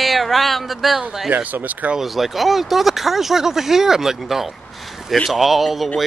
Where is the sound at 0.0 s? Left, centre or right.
Centre.